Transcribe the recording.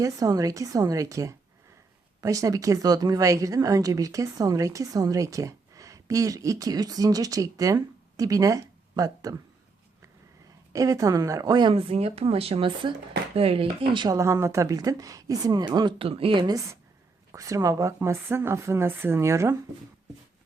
Sonra 2, sonra 2. Başına bir kez doladım, yuvaya girdim. Önce bir kez, sonra 2, sonra 2. 1, 2, 3 zincir çektim. Dibine battım. Evet hanımlar, oyamızın yapım aşaması böyleydi. İnşallah anlatabildim. İsmini unuttuğum üyemiz kusuruma bakmasın, affına sığınıyorum.